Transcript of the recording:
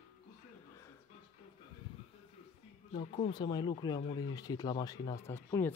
Dar cum să mai lucru eu am liniștit la mașina asta? Spuneți.